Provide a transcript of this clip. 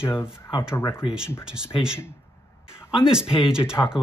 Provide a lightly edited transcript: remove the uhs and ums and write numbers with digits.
Of outdoor recreation participation. On this page, I talk a